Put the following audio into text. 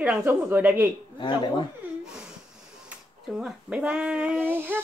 Răng xuống một người đẹp gì? À, đẹp quá. Xuống quá. Bye bye.